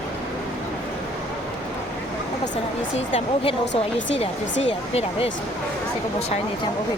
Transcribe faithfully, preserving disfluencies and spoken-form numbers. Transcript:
No pasa nada. You see them open also. You see that? You see it? Mira, ves. Así como shiny them open.